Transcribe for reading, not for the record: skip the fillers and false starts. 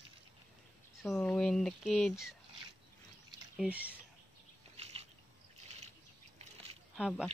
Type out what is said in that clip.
So when the kids is have a